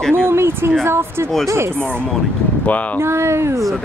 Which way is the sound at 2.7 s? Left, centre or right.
Left.